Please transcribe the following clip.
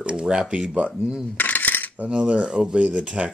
Rappy button, another obey the